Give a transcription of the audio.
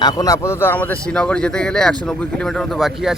এখন আপাতত আমাদের শ্রীনগর যেতে গেলে 190 কিলোমিটার মতো বাকি আছে।